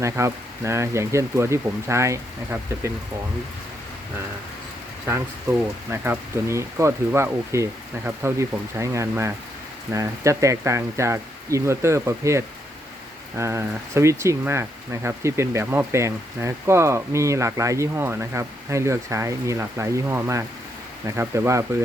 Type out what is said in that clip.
นะครับนะอย่างเช่นตัวที่ผมใช้นะครับจะเป็นของ ช้างสโตร์นะครับ ตัวนี้ก็ถือว่าโอเคนะครับ เท่าที่ผมใช้งานมานะจะแตกต่างจากอินเวอร์เตอร์ประเภท switching มากนะครับ ที่เป็นแบบหม้อแปลงนะก็มีหลากหลายยี่ห้อนะครับ ให้เลือกใช้มีหลากหลายยี่ห้อมาก นะครับ แต่ว่าเผ